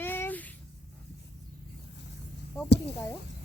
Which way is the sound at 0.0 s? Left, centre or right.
Centre.